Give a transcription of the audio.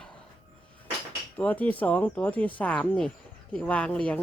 ตัวที่สองตัวที่สามนี่ ที่วางเรียง